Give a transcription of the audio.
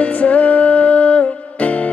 Down.